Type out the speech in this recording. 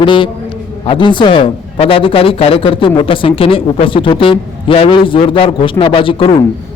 आदींसह पदाधिकारी, कार्यकर्ते मोठ्या संख्येने उपस्थित होते. यावेळी जोरदार घोषणाबाजी करून.